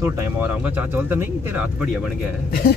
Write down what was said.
थोड़ा टाइम और आऊंगा, चाचा बोलता नहीं तेरा हाथ बढ़िया बन गया है।